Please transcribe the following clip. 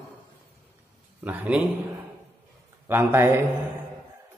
Nah, ini lantai.